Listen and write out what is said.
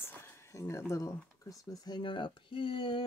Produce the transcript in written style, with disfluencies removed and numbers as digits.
Hang that little Christmas hanger up here.